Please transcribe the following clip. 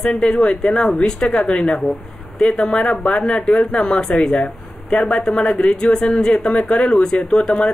Percentage હોય તેના 20% કરી નાખો, તે તમારા 12ના 12thના માર્ક્સ આવી જાય. ત્યારબાદ તમારા ગ્રેજ્યુએશન જે તમે કરેલું છે તો તમારે.